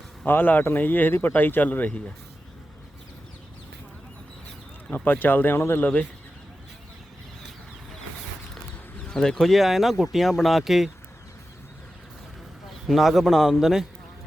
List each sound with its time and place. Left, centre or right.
0.3 s speech: left
5.0 s speech: left
9.0 s speech: centre
9.5 s speech: centre
12.9 s a man's voice: centre